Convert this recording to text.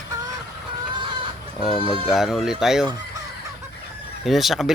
O, mag-ano ulit tayo. Yun sa kabila.